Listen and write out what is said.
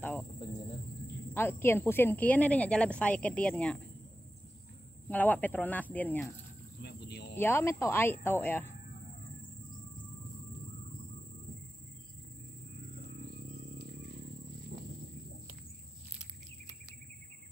Tau. Kian pusin kian ada nya jalan besar ke dian nya. Ngelawak Petronas dian nya. Ya me tau ai tau ya.